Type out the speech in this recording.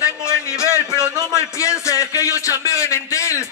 Tengo el nivel, pero no mal pienses, es que yo chambeo en Entel.